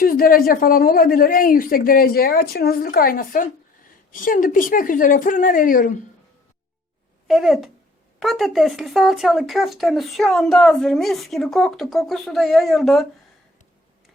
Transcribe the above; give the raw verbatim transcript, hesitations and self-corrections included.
yüz derece falan olabilir. En yüksek dereceye açın, hızlı kaynasın. Şimdi pişmek üzere fırına veriyorum. Evet, patatesli salçalı köftemiz şu anda hazır. Mis gibi koktu. Kokusu da yayıldı.